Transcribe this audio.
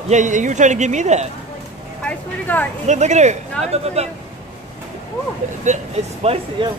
Yeah, you were trying to give me that. I swear to God. Look at her. Not until you It's spicy, yeah.